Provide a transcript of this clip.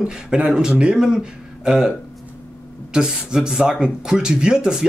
Wenn ein Unternehmen das sozusagen kultiviert, dass wir